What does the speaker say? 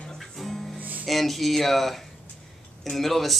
And he, in the middle of his